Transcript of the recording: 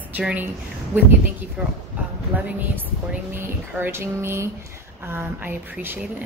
Journey with you. Thank you for loving me, supporting me, encouraging me. I appreciate it.